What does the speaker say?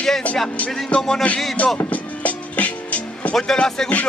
Experiencia, mi lindo monolito. Hoy te lo aseguro.